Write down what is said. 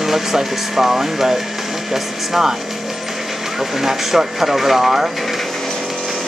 Looks like it's falling, but I guess it's not. Open that shortcut over there.